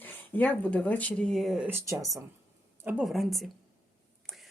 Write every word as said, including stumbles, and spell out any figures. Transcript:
Як буде ввечері з часом або вранці.